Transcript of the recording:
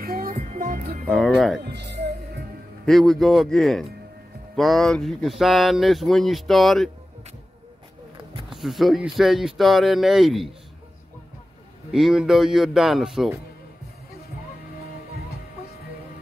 All right. Here we go again. Fonz, you can sign this when you started. So you said you started in the 80s, even though you're a dinosaur.